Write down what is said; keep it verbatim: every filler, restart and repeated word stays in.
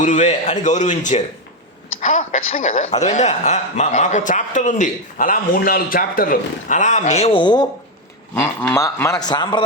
గురువే అని గౌరవించారు. ఆ, ఖచ్చితంగా సార్. అర్థమైందా? ఆ, మా మాకు చాప్టర్ ఉంది, అలా మూడు నాలుగు చాప్టర్లు. అలా మేము మ- మా- మన సాంప్రదాయ.